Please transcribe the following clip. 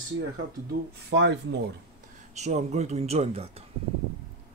See, I have to do 5 more, so I'm going to enjoy that.